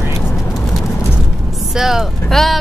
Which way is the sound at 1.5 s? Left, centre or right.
Centre.